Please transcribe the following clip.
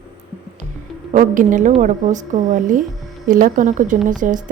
ఒక గిన్నెలో వడపోసుకోవాలి. ఇలా కనుక జున్ను చేస్తే.